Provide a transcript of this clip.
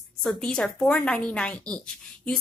So these are $4.99 each. Use